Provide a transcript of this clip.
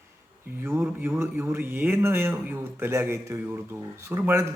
ಇವ್ರು ಏನು ಇವ್ರ ತಲೆಯಾಗೈತೆ ಇವ್ರದ್ದು ಶುರು ಮಾಡಿದ್ಲು.